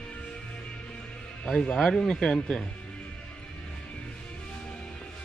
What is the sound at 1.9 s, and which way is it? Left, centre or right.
Speech, centre.